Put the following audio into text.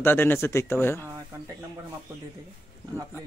बता देने से ठीक था भैया। हाँ, कॉन्टैक्ट नंबर हम आपको दे देंगे, आप ले।